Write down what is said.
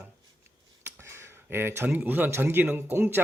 예, 우선 전기는 공짜.